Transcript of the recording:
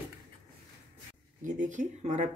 ये देखिए हमारा।